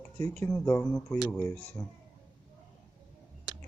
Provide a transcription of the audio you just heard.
Тільки недавно появився.